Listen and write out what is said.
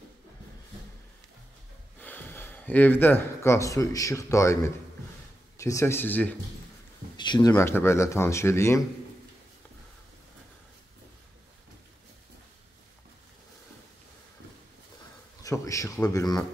Evdə qaz, su, işıq daimidir. Keçək sizi ikinci mərtəbə ilə tanış eləyim. Çox işıqlı bir